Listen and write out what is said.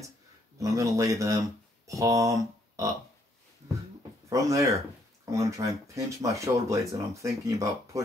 And I'm going to lay them palm up. From there, I'm going to try and pinch my shoulder blades, and I'm thinking about pushing.